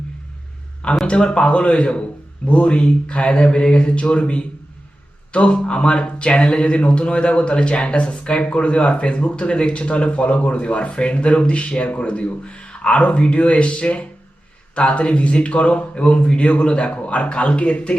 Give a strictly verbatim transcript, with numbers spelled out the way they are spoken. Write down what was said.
আমি তো এবার পাগল হয়ে যাব। ভুঁড়ি খায় দায় বেড়ে গেছে চর্বি। তো আমার চ্যানেলে যদি নতুন হয়ে থাকো তাহলে চ্যানেলটা সাবস্ক্রাইব করে দিও, আর ফেসবুক থেকে দেখছো তাহলে ফলো করে দিও, আর ফ্রেন্ডদের অবধি শেয়ার করে দিও। আরও ভিডিও এসছে, তাড়াতাড়ি ভিজিট করো এবং ভিডিওগুলো দেখো। আর কালকে এর থেকে।